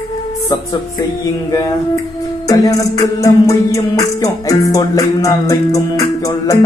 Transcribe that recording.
Subscribe செய்யுங்க. கல்யாணத்துல மொய்யும் முக்கியம், எக்ஸ்போர்ட் லைவ்னா லைக்கும் முக்கியம்.